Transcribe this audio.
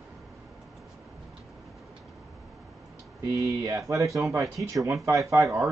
The Athletics owned by Teacher 155R.